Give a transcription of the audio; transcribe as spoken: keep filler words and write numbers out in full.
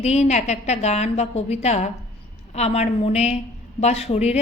দিন এক একটা গান বা কবিতা আমার মনে বা শরীরে।